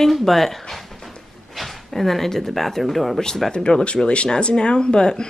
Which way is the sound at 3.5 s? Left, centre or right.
Left.